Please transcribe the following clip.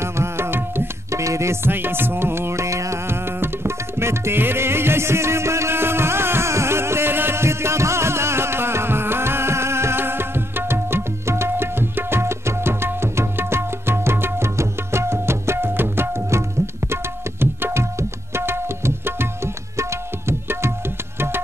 मेरे साईं सोहणिया, मैं तेरे जश्न मनावां, तेरा धमाला पावां।